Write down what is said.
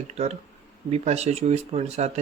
Hectare, B 524.7.